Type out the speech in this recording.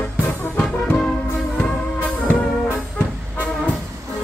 (no speech)